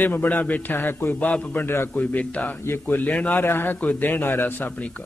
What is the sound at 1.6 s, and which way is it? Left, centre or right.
Speech, left.